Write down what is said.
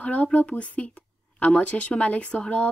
را بوسید. اما چشم ملک سهراب.